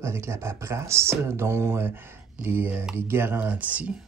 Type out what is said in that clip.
Avec la paperasse, dont les garanties.